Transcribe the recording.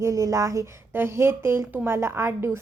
गेलेला आहे. तर हे तेल तुम्हाला 8 दिवस.